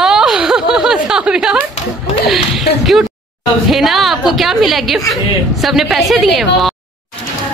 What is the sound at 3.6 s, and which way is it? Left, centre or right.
A woman's voice, centre.